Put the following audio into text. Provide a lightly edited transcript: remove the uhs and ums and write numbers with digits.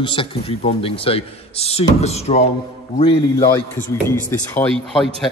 Secondary bonding, so super strong, really light because we've used this high-tech